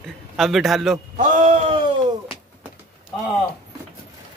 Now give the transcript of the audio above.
अब बिठा लो। हाँ।